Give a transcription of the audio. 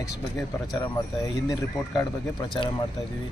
Next ಬಗ್ಗೆ ಪ್ರಚಾರ ಮಾಡ್ತಾ, ಹಿಂದಿನ ರಿಪೋರ್ಟ್ ಕಾರ್ಡ್ ಬಗ್ಗೆ ಪ್ರಚಾರ ಮಾಡ್ತಾ ಇದ್ದೀವಿ.